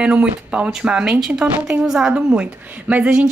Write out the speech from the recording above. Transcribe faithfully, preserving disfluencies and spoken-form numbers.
Muito pão ultimamente, então não tenho usado muito. Mas a gente